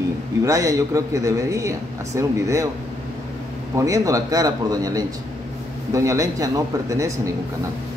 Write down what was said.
Y Brian, yo creo que debería hacer un video poniendo la cara por Doña Lencha. Doña Lencha no pertenece a ningún canal.